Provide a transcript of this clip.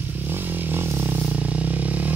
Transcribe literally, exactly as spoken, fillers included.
(no speech)